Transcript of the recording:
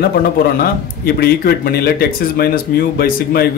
என்ன பண்ண போகிறோம்னா, இப்படி ஈக்குவேட் பண்ணி let x is minus mu by sigma.